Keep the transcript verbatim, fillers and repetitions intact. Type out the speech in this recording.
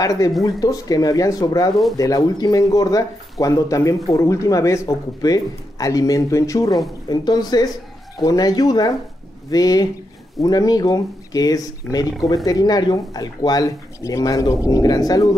De bultos que me habían sobrado de la última engorda, cuando también por última vez ocupé alimento en churro. Entonces, con ayuda de un amigo que es médico veterinario, al cual le mando un gran saludo.